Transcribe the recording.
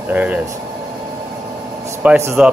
There it is. Spices up.